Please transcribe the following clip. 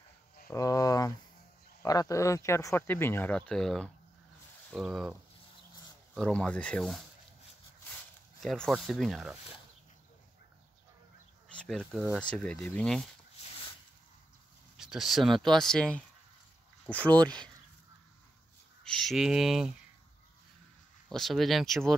Arată chiar foarte bine, arată Roma VF-ul. Chiar foarte bine arată. Sper că se vede bine. Stă sănătoase, cu flori și o să vedem ce vor.